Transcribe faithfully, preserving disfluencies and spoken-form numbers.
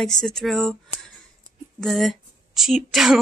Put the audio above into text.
Likes to throw the cheap tunnel.